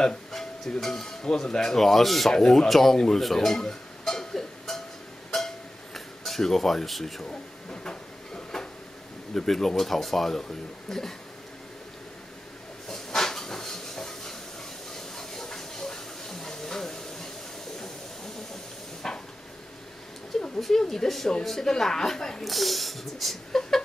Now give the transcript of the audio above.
这个脖子来了。哇，手裝嘅手，去個髮型師做，你別弄個頭髮就可以了。这个不是用你的手吃的啦。